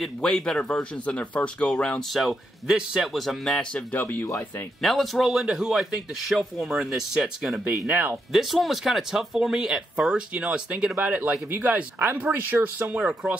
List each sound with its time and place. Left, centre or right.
0.0 s speech: centre
2.1 s speech: centre
3.7 s speech: left
4.8 s speech: centre
7.8 s speech: right
8.3 s speech: centre